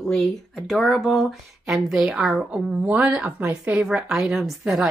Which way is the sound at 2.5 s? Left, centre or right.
Centre.